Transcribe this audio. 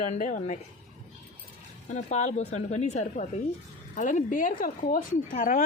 రెండే ఉన్నాయి. మనం పాలు పోసి వండుకొని సరిపోతాయి. అలానే బీరకాయలు కోసిన తర్వాత.